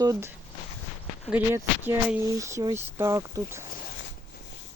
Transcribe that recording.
Тут грецькі орехи, ось так тут.